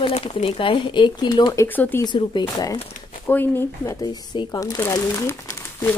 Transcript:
वाला कितने का है? 1 किलो 130 रुपये का है। कोई नहीं, मैं तो इससे ही काम चला लूँगी। ये।